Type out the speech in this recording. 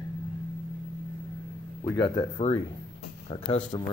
We got that free. Our customer.